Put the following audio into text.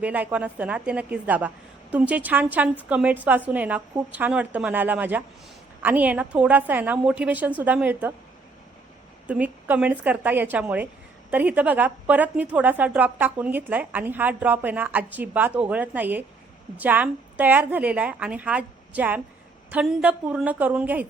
Bell icon असतं ना, ते नक्कीच दाबा. तुमचे छान छान कमेंट्स वाचून आहे ना खूप छान वाटतं मनाला माझ्या आणि आहे ना थोडासा आहे ना मोटिवेशनसुद्धा मिळतं तुम्ही कमेंट्स करता याच्यामुळे. तर इथं बघा, परत मी थोडासा ड्रॉप टाकून घेतला आहे आणि हा ड्रॉप आहे ना अजिबात ओघळत नाही आहे. जॅम तयार झालेला आहे आणि हा जॅम थंड पूर्ण करून घ्यायचा.